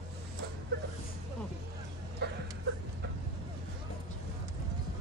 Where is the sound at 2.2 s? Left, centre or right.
Right.